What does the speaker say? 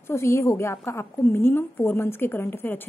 तो ये हो गया आपका, आपको मिनिमम 4 मंथ्स के करंट अफेयर अच्छे।